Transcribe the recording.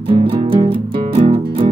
(no speech)